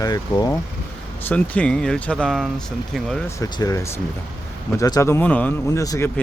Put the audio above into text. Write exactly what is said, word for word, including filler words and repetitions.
하였고 썬팅, 열차단 썬팅을 설치를 했습니다. 먼저 자동문은 운전석 옆에.